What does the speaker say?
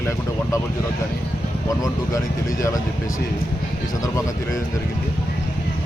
లేకుంటే 100 కానీ 112 కానీ తెలియజేయాలని చెప్పేసి ఈ సందర్భంగా తెలియజేయడం జరిగింది.